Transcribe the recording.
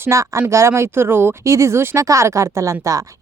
అని గరమైతుర్రు ఇది చూసిన కార్యకర్తలంతా.